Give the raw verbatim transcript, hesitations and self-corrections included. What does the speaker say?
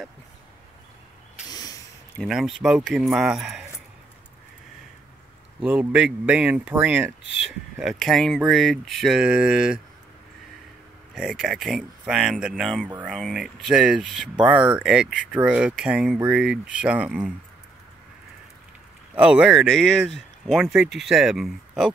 And I'm smoking my little Big Ben Prince, a Cambridge, uh, heck, I can't find the number on it. It says Briar Extra Cambridge something. Oh, there it is, one fifty-seven. Okay.